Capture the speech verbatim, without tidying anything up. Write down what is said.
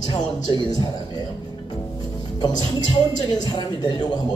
차원적인 사람이에요. 그럼 삼 차원적인 사람이 되려고 하면